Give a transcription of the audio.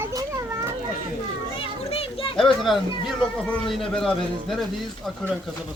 Evet efendim, bir lokma programında yine beraberiz. Neredeyiz? Akören kasabası.